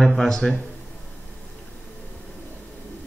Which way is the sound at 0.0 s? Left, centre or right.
Centre.